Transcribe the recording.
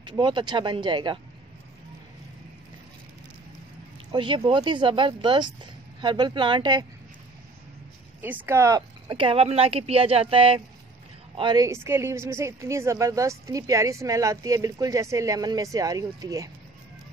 बहुत अच्छा बन जाएगा। और ये बहुत ही ज़बरदस्त हर्बल प्लांट है। इसका कहवा बना के पिया जाता है और इसके लीव्स में से इतनी ज़बरदस्त, इतनी प्यारी स्मेल आती है, बिल्कुल जैसे लेमन में से आ रही होती है।